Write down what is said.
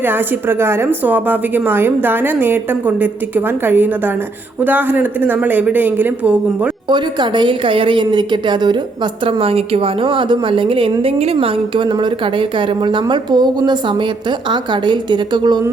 രാശിപ്രകാരം സ്വാഭാവികമായും ധനനേട്ടം കൊണ്ടെത്തിക്കുവാൻ കഴിയുന്നതാണ്. ഉദാഹരണത്തിന് നമ്മൾ എവിടെയെങ്കിലും പോകുമ്പോൾ ഒരു കടയിൽ കയറി എന്നിരിക്കട്ടെ, അതൊരു വസ്ത്രം വാങ്ങിക്കുവാനോ അതും അല്ലെങ്കിൽ എന്തെങ്കിലും വാങ്ങിക്കുവാൻ നമ്മളൊരു കടയിൽ കയറുമ്പോൾ നമ്മൾ പോകുന്ന സമയത്ത് ആ കടയിൽ തിരക്കുകളൊന്നും